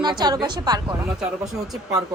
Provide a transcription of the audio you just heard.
ওনার চারপাশে পার করা। ওনার চারপাশে হচ্ছে পার।